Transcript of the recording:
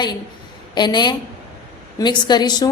એને મિક્સ કરીશું.